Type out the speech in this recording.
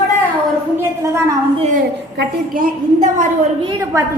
ஒரு புண்ணியத்தில் தான் நான் வந்து கட்டியிருக்கேன். இந்த மாதிரி ஒரு வீடு.